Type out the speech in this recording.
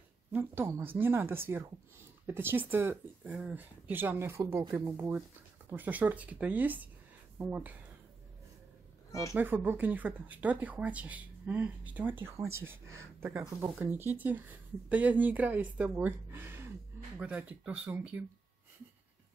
Ну, Томас, не надо сверху. Это чисто пижамная футболка ему будет. Потому что шортики-то есть. Вот. А одной футболки не хватает. Что ты хочешь? А? Что ты хочешь? Такая футболка Никите. Да я не играю с тобой. Угадайте, кто в сумке?